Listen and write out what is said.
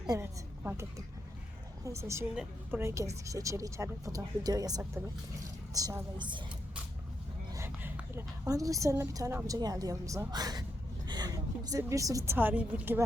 Evet, fark ettim. Neyse, şimdi burayı gezdik işte, içeride fotoğraf video yasak tabii. Dışarıdayız. Böyle Anadolu Hisarı'na bir tane amca geldi yanımıza. Bize bir sürü tarihi bilgi verdi.